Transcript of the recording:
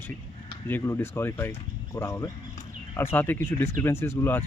যেগুলো ডিসকোয়ালিফাই করা হবে। আর সাথে কিছু ডিসক্রিপেন্সিসগুলো আছে।